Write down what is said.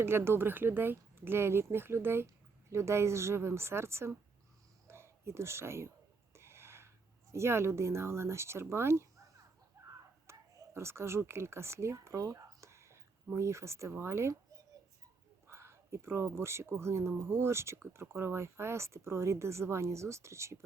Для добрих людей, для елітних людей, людей з живим серцем і душею. Я людина Олена Щербань. Розкажу кілька слів про мої фестивалі, і про борщик у глиняному горщику, і про Коровай фест, і про різдвяні зустрічі, і